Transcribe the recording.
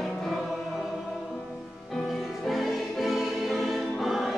It may be in my